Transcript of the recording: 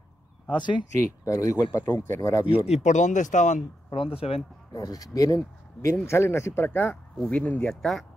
¿Ah, sí? Sí, pero dijo el patrón que no era avión. ¿Y por dónde estaban? ¿Por dónde se ven? No, pues, vienen, salen así para acá o vienen de acá.